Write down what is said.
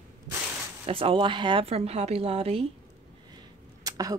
That's all I have from Hobby Lobby. I hope